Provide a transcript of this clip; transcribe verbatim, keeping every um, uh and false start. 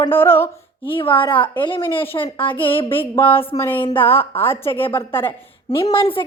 ಈ ವಾರ ಎಲಿಮಿನೇಷನ್ ಆಗಿ ಬಿಗ್ ಬಾಸ್ ಮನೆಯಿಂದ ಆಚೆಗೆ ಬರ್ತಾರೆ. ನಿಮ್ಮ ಅನಿಸಿಕೆ.